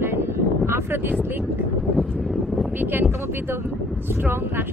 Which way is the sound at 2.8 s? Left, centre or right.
Right.